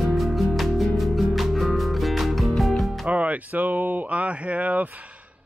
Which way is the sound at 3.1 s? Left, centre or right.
Right.